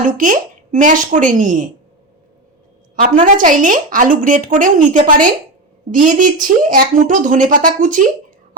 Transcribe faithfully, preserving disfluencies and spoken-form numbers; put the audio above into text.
আলুকে ম্যাশ করে নিয়ে। আপনারা চাইলে আলু গ্রেট করেও নিতে পারেন। দিয়ে দিচ্ছি এক মুঠো ধনেপাতা কুচি।